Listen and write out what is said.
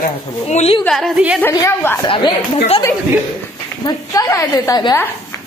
मूली उगा रहा था, ये धनिया उगा रहा है। धक्का दे, धक्का क्या देता है बे?